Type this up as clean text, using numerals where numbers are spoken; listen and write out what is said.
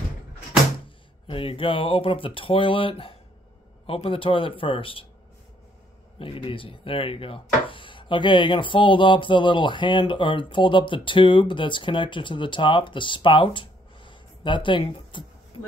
There you go. Open up the toilet. Open the toilet first. Make it easy. There you go. Okay, you're going to fold up the little hand, or fold up the tube that's connected to the top, the spout. That thing.